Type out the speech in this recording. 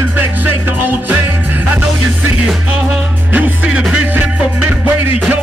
That shake the old chains. I know you see it, uh-huh. You see the vision from Midway to yo.